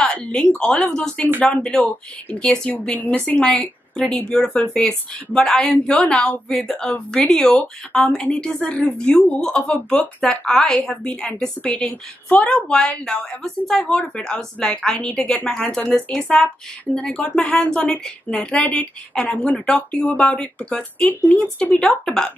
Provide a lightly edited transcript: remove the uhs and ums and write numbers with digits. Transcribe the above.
Link all of those things down below in case you've been missing my pretty beautiful face. But I am here now with a video, and it is a review of a book that I have been anticipating for a while now. Ever since I heard of it, I was like, I need to get my hands on this ASAP. And then I got my hands on it and I read it, and I'm going to talk to you about it because it needs to be talked about.